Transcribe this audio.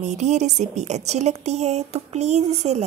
मेरी ये रेसिपी अच्छी लगती है तो प्लीज़ इसे लाइक।